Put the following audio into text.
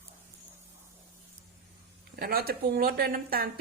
แล้วเราจะปรุงรสด้วยน้ำตาล